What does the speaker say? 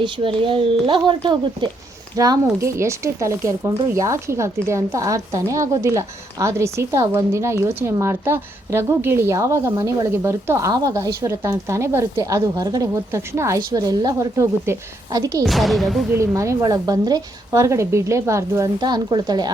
ಐಶ್ವರ್ಯ ಎಲ್ಲ ಹೊರಟು ಹೋಗುತ್ತೆ. ರಾಮುಗೆ ಎಷ್ಟೇ ತಲೆ ಕೆರ್ಕೊಂಡ್ರು ಯಾಕೆ ಹೀಗಾಗ್ತಿದೆ ಅಂತ ಅರ್ಥನೇ ಆಗೋದಿಲ್ಲ. ಆದರೆ ಸೀತಾ ಒಂದಿನ ಯೋಚನೆ ಮಾಡ್ತಾ, ರಘು ಗಿಳಿ ಯಾವಾಗ ಮನೆ ಒಳಗೆ ಬರುತ್ತೋ ಆವಾಗ ಐಶ್ವರ್ಯ ತಾನೇ ತಾನೇ ಬರುತ್ತೆ, ಅದು ಹೊರಗಡೆ ಹೋದ ತಕ್ಷಣ ಐಶ್ವರ್ಯ ಎಲ್ಲ ಹೊರಟು ಹೋಗುತ್ತೆ. ಅದಕ್ಕೆ ಈ ಸಾರಿ ರಘು ಗಿಳಿ ಮನೆ ಒಳಗೆ ಬಂದರೆ ಹೊರಗಡೆ ಬಿಡಲೇಬಾರ್ದು ಅಂತ ಅಂದ್ಕೊಳ್ತಾಳೆ.